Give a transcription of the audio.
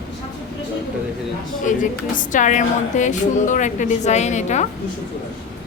একটা দেখে দিচ্ছি। এই যে ক্রিস্টারের মধ্যে সুন্দর একটা ডিজাইন এটা। 284।